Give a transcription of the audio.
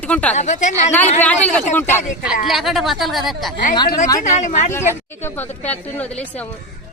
నాలుగు ఫ్యాక్టరీలు కట్టుకుంటారు. లేకుండా పోతాను కదక్క. మొదటి ఫ్యాక్టరీని వదిలేసాము.